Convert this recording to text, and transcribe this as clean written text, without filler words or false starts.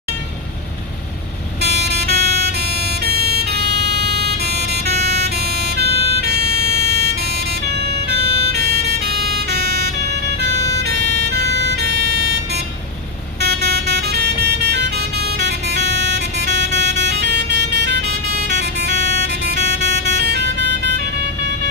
(no speech)